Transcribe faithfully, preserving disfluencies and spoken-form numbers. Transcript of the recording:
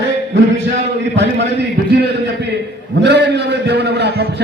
వీళ్ళు పిలిచారు, ఇది పని మనది, బుద్ధి లేదని చెప్పి ముందర నిలబడే దేవుని కూడా.